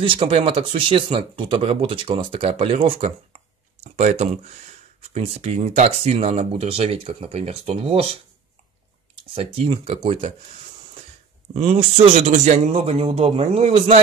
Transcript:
Слишком прямо так существенно. Тут обработочка у нас такая, полировка. Поэтому, в принципе, не так сильно она будет ржаветь, как, например, Stonewash, сатин какой-то. Ну, все же, друзья, немного неудобно. Ну и вы знаете,